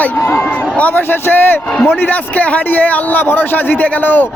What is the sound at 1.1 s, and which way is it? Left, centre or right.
Speech, left.